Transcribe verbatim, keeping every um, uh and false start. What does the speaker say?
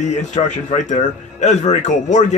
The instructions right there. That is very cool. More games.